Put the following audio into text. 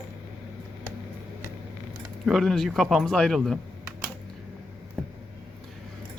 Gördüğünüz gibi kapağımız ayrıldı.